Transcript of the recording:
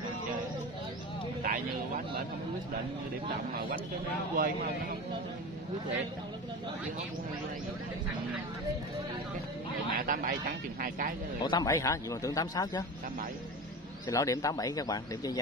Chơi. Tại như quánh bệnh không có quyết định, như điểm động mà quánh cái nó quê mà nó không quyết liệt. Mẹ 87 trắng chừng hai cái. Ủa 87 hả? Vậy mà tưởng 86 chứ. 87. Xin lỗi, điểm 87 các bạn, điểm chân.